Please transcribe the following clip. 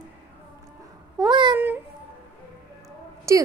1, 2.